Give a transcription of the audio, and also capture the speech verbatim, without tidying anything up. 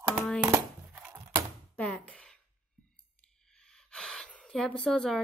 I'm back. The episodes are.